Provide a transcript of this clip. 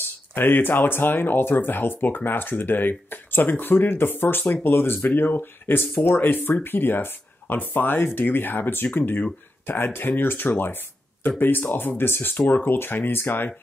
Hey, it's Alex Heyne, author of the health book Master the Day. So I've included the first link below this video is for a free PDF on 5 daily habits you can do to add 10 years to your life. They're based off of this historical Chinese guy.